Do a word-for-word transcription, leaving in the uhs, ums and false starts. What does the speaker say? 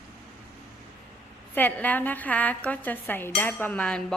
เสร็จแล้วนะคะก็จะใส่ได้ประมาณ